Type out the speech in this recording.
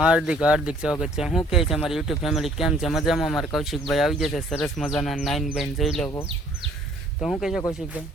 હાર્દિક હાર્દિક સ્વાગત છે. હું કહે છે મારી યુટ્યુબ ફેમિલી, કેમ છે? મજામાં? મારા કૌશિકભાઈ આવી જશે, સરસ મજાના નાઇન બેન જોઈ લોકો. તો હું કહે છે કૌશિકભાઈ?